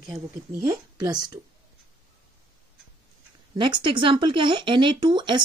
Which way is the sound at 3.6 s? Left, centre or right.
Centre.